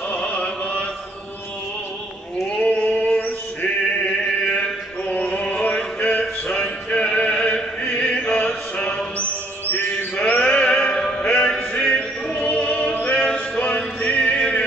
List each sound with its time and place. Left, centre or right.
0.1 s chant: left
2.6 s a sound: left
4.0 s chant: left
5.8 s music: centre
8.5 s a sound: left
12.4 s choir: left
13.7 s music: left